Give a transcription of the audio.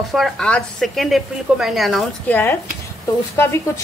Offer आज 2 अप्रैल को मैंने अनाउंस किया है, तो उसका भी कुछ।